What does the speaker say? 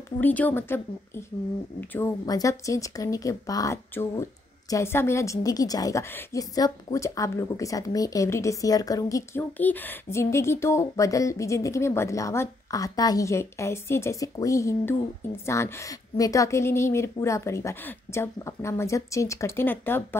पूरी जो मतलब जो मज़हब चेंज करने के बाद जो जैसा मेरा ज़िंदगी जाएगा, ये सब कुछ आप लोगों के साथ मैं एवरीडे शेयर करूँगी, क्योंकि ज़िंदगी में बदलाव आता ही है। ऐसे जैसे कोई हिंदू इंसान, मैं तो अकेली नहीं, मेरे पूरा परिवार जब अपना मज़हब चेंज करते ना तब।